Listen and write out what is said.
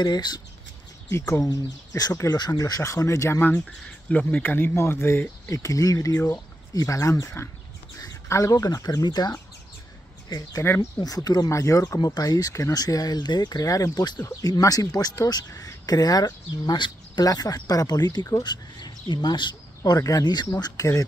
Y con eso que los anglosajones llaman los mecanismos de equilibrio y balanza. Algo que nos permita tener un futuro mayor como país, que no sea el de crear impuestos y más impuestos, crear más plazas para políticos y más organismos que